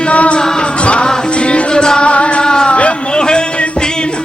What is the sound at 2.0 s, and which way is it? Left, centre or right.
Music, left.